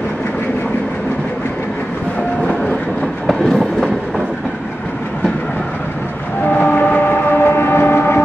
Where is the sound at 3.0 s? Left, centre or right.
Centre.